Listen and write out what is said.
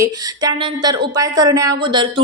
त्यानंतर उपाय करण्या अगोदर.